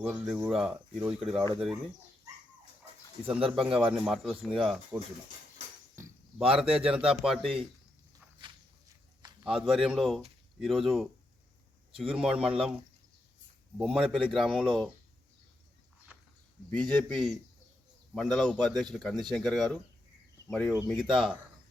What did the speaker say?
కూడా ఈరోజు ఇక్కడికి రావడం జరిగింది. ఈ సందర్భంగా వారిని మాట్లాడాల్సిందిగా కోరుచున్నాం. భారతీయ జనతా పార్టీ ఆధ్వర్యంలో ఈరోజు చిగురుమామిడి మండలం బొమ్మనపల్లి గ్రామంలో బీజేపీ మండల ఉపాధ్యక్షులు కందిశంకర్ గారు మరియు మిగతా